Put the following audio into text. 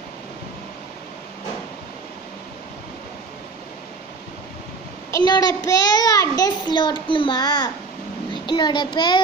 என்னோட பேர் அட்ரஸ் ஒட்டணுமா? என்னோட பேர்.